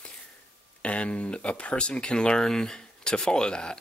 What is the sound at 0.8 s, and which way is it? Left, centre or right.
Speech, left.